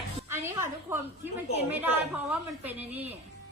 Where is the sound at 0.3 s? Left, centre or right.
Centre.